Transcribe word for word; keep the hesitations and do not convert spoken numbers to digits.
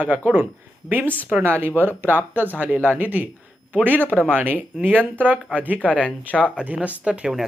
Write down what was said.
विभागाकडून बिम्स प्रणालीवर प्राप्त झालेला निधी पुढीलप्रमाणे नियंत्रक अधिकाऱ्यांच्या अधीनस्थ ठेवण्यास.